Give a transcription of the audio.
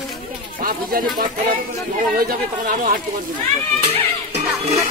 পা ভিজালে পা ফেলা নরম হয়ে যাবে, তখন আরো হাঁটতে পারবে না।